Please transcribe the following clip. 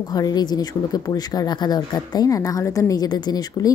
ঘরের এই জিনিসগুলোকে পরিষ্কার রাখা দরকার, তাই না? না হলে তো নিজেদের জিনিসগুলোই।